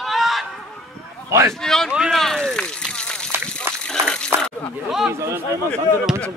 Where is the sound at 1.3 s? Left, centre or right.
Right.